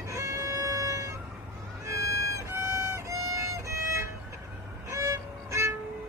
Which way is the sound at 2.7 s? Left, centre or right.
Right.